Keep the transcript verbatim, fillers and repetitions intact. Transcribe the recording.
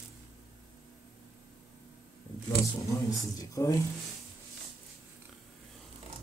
Plus و minus أصدقائي.